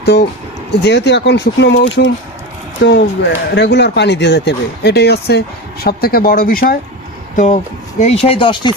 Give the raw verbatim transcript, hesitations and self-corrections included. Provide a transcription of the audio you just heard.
তো যেহেতু এখন শুকনো মৌসুম, তো রেগুলার পানি দিয়ে যেতে হবে, এটাই হচ্ছে সব থেকে বড় বিষয়। তো এই সেই দশটি।